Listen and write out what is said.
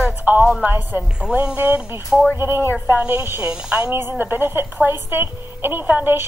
It's all nice and blended before getting your foundation. I'm using the Benefit Playstick. Any foundation.